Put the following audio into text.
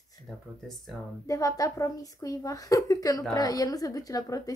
Da, protest. De fapt a promis cuiva că nu prea, el nu se duce la protest.